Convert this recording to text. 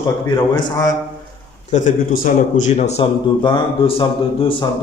كبيرة واسعة، ثلاثة بيوت وصالة، كوجينة و salle de bain، deux salles.